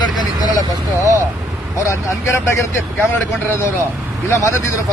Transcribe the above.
ಹಿಡ್ಕೊಂಡು ನಿಂತಾರಲ್ಲ ಫಸ್ಟ್ ಅವ್ರು ಅನ್ಕರಪ್ಟ್ ಆಗಿರುತ್ತೆ ಕ್ಯಾಮ್ರಾ ಹಿಡ್ಕೊಂಡಿರೋದು ಅವರು. ಇಲ್ಲ ಮಾತಾಡ್ತಿದ್ರು.